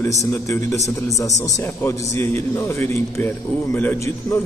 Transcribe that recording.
Estabelecendo a teoria da centralização, sem a qual, dizia ele, não haveria império, ou, melhor dito, não